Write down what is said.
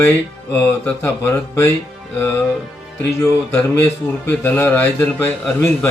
તથા ભરતભાઈ, ત્રીજો ધર્મેશ ઉર્ફે ધના રાયધનભાઈ અરવિંદભાઈ.